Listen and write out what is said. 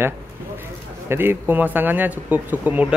Ya. Jadi pemasangannya cukup mudah.